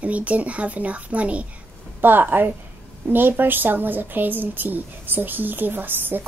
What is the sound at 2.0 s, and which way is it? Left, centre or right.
A woman's voice, right.